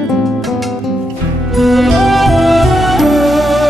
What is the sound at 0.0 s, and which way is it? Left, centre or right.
Music, centre.